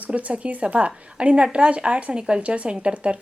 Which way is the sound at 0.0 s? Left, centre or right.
Right.